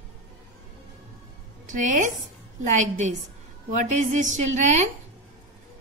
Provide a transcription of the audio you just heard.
Trace like this. What is this, children?